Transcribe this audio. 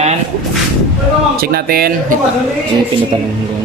Check natin. Ito, yung pindutan.